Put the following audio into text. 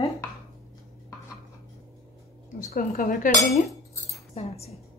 उसको हम कवर कर देंगे इस तरह से।